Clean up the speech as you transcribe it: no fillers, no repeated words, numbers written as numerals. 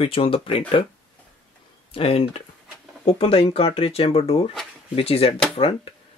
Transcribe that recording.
Switch on the printer and open the ink cartridge chamber door, which is at the front.